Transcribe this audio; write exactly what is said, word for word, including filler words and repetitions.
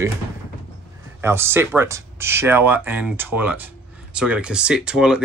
Our separate shower and toilet. So we've got a cassette toilet there.